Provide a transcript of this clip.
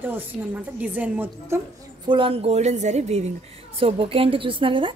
వస్తుందన్నమాట. డిజైన్ మొత్తం full on golden zari weaving. So bouquet అంటే చూస్తున్నారు కదా.